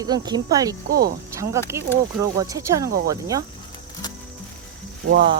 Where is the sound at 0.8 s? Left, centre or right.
Right.